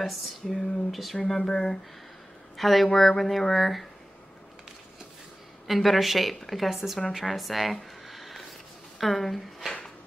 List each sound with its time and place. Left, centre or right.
0.0 s a woman's voice: centre
1.1 s speech: centre
2.5 s a woman's voice: centre
5.7 s a woman's voice: centre
8.1 s a sound: centre
8.9 s speech: centre